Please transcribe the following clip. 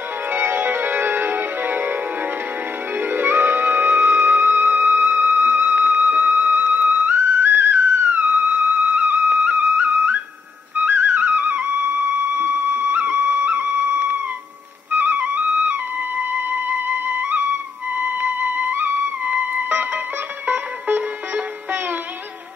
(no speech)